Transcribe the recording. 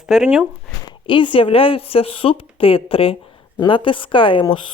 Шестерню і з'являються субтитри. Натискаємо.